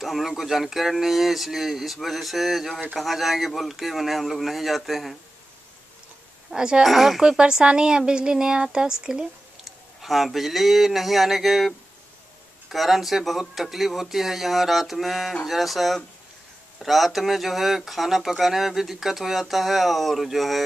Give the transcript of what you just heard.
हम लोग को जानकारी नहीं है, इसलिए इस वजह से जो है कहाँ जाएंगे बोल के मैंने हम लोग नहीं जाते हैं। अच्छा, और कोई परेशानी है बिजली नहीं आता उसके लिए? हाँ, बिजली नहीं आने के कारण से बहुत तकलीफ होती है यहाँ। रात में ज़रा सा रात में जो है खाना पकाने में भी दिक्कत हो जाता है और जो है।